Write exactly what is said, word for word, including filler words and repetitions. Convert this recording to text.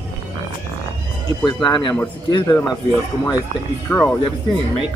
Y pues nada, mi amor, si quieres ver más videos como este, y girl, ya viste mi makeup.